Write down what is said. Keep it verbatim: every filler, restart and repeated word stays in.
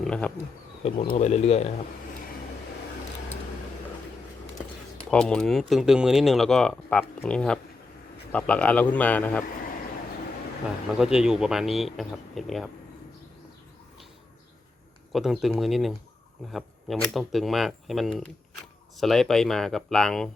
นะครับก็หมุนเข้าไปเรื่อยๆนะครับ พอหมุนตึงๆมือนิดนึงแล้วก็ปรับตรงนี้ครับ ปรับหลักอานเราขึ้นมานะครับ อ่ามันก็จะอยู่ประมาณนี้นะครับ เห็นไหมครับ ก็ตึงๆมือนิดนึงนะครับ ยังไม่ต้องตึงมากให้มัน สไลด์ไปมากับราง